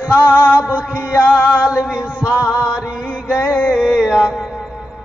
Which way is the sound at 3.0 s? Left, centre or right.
Right.